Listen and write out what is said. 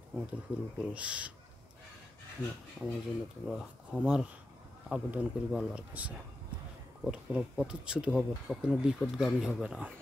আমাদের পূর্বপুরুষ। আমার জন্য তোমরা ক্ষমার আবেদন করিবা আল্লাহর কাছে, কখনো পথচ্যুত হবে, কখনো বিপদগামী হবে না।